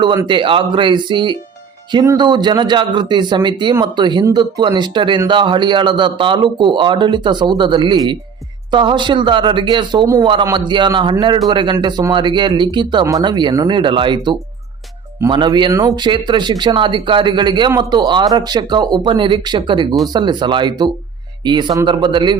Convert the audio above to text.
ಆಗ್ರಹಿಸಿ ಹಿಂದೂ ಜನಜಾಗೃತಿ ಸಮಿತಿ ಮತ್ತು ಹಿಂದುತ್ವ ನಿಷ್ಠರಿಂದ ಹಳಿಯಾಳದ ತಾಲೂಕು ಆಡಳಿತ ಸೌಧದಲ್ಲಿ ತಹಶೀಲ್ದಾರರಿಗೆ ಸೋಮವಾರ ಮಧ್ಯಾಹ್ನ 12:30 ಗಂಟೆ ಸುಮಾರಿಗೆ ಲಿಖಿತ ಮನವಿಯನ್ನು ನೀಡಲಾಯಿತು. ಮನವಿಯನ್ನು ಕ್ಷೇತ್ರ ಶಿಕ್ಷಣಾಧಿಕಾರಿಗಳಿಗೆ ಮತ್ತು ಆರಕ್ಷಕ ಉಪನಿರೀಕ್ಷಕರಿಗೂ ಸಲ್ಲಿಸಲಾಯಿತು. ಈ ಸಂದರ್ಭದಲ್ಲಿ.